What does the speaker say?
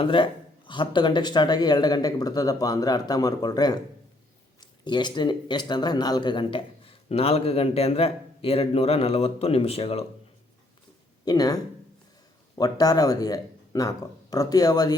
ಅಂದರೆ 10 ಗಂಟೆಗೆ ಸ್ಟಾರ್ಟಾಗಿ 2 ಗಂಟೆಗೆ ಬಿಡ್ತದಪ್ಪ ಅಂದರೆ ಅರ್ಥ ಮಾಡ್ಕೊಳ್ರಿ, ಎಷ್ಟಂದರೆ 4 ಗಂಟೆ. 4 ಗಂಟೆ ಅಂದರೆ 240 ನಿಮಿಷಗಳು. ಇನ್ನು ಒಟ್ಟಾರೆ ಅವಧಿಯ 4. ಪ್ರತಿ ಅವಧಿಯ.